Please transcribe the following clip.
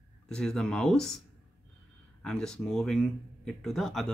This is the mouse. I'm just moving it to the other.